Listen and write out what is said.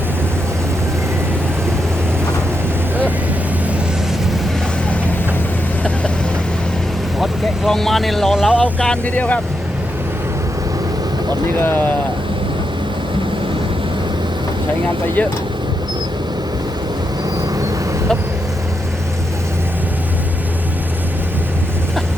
ตอนแกะกล่องมาเนี่ยหล่อเหลาเอาการทีเดียวครับ ตอนนี้ก็ ใช้งานไปเยอะ ครับ